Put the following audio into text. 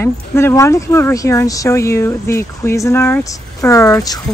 Then I wanted to come over here and show you the Cuisinart for